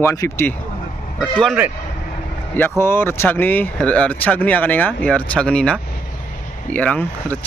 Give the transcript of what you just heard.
150. 200. Iako 200, 200 aganenga, ia 200-na. Iarang.